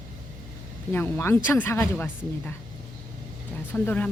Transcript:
그냥 왕창 사가지고 왔습니다. 자, 선도를.